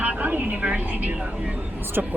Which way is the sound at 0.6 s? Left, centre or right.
Right.